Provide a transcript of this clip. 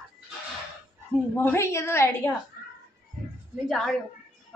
Mummy ये तो बैठ गया, मैं जा रही हूँ।